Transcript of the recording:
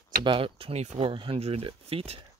It's about 2,400 feet.